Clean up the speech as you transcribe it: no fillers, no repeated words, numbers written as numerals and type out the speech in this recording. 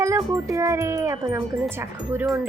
hello കൂട്ടുകാരെ, അപ്പോൾ നമുക്കിന്ന് ചക്കക്കുരു കൊണ്ട്